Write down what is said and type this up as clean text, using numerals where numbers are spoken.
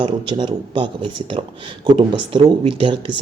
ಜನರು ಭಾಗವಹಿಸಿದ್ದರು. ಕುಟುಂಬಸ್ಥರು, ವಿದ್ಯಾರ್ಥಿ.